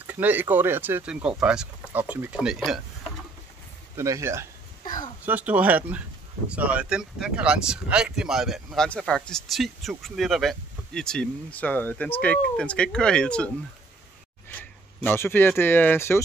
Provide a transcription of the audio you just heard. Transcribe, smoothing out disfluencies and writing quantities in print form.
Knæ går dertil. Den går faktisk op til mit knæ her. Den er her. Så stor er den. Så den kan rense rigtig meget vand. Den renser faktisk 10.000 liter vand i timen, så den skal ikke køre hele tiden. Nå, Sofia, det ser ud.